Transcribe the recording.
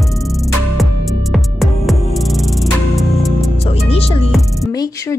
So initially, make sure